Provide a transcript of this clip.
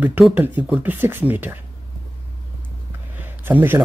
Be total equal to 6 meter. Summation of